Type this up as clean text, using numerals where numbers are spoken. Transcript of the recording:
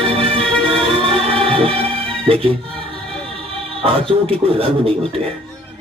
देखिए, आंसुओं के कोई रंग नहीं होते हैं।